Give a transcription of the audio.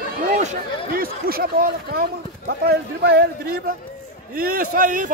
Puxa, isso, puxa a bola, calma. Vai pra ele, dribla ele, dribla. Isso aí.